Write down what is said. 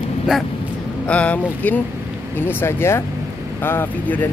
Nah, mungkin ini saja video dari